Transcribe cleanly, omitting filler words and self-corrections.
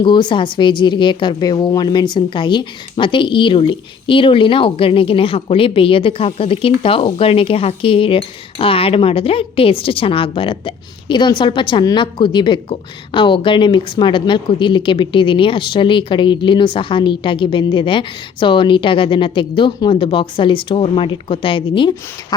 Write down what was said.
ಸಾಸಿವೆ, ಜೀರಿಗೆ, ಕರಿಬೇವು, ಒಣಮೆಣ್ಸಿನ್ಕಾಯಿ ಮತ್ತು ಈರುಳ್ಳಿ. ಈರುಳ್ಳಿನ ಒಗ್ಗರಣೆಗೆ ಹಾಕ್ಕೊಳ್ಳಿ. ಬೇಯೋದಕ್ಕೆ ಹಾಕೋದಕ್ಕಿಂತ ಒಗ್ಗರಣೆಗೆ ಹಾಕಿ ಆ್ಯಡ್ ಮಾಡಿದ್ರೆ ಟೇಸ್ಟ್ ಚೆನ್ನಾಗಿ ಬರುತ್ತೆ. ಇದೊಂದು ಸ್ವಲ್ಪ ಚೆನ್ನಾಗಿ ಕುದಿಬೇಕು. ಒಗ್ಗರಣೆ ಮಿಕ್ಸ್ ಮಾಡಿದ್ಮೇಲೆ ಕುದೀಲಿಕ್ಕೆ ಬಿಟ್ಟಿದ್ದೀನಿ. ಅಷ್ಟರಲ್ಲಿ ಈ ಕಡೆ ಇಡ್ಲಿನೂ ಸಹ ನೀಟಾಗಿ ಬೆಂದಿದೆ. ಸೊ ನೀಟಾಗಿ ಅದನ್ನು ತೆಗೆದು ಒಂದು ಬಾಕ್ಸಲ್ಲಿ ಸ್ಟೋರ್ ಮಾಡಿ ಇಟ್ಕೋತಾ ಇದ್ದೀನಿ.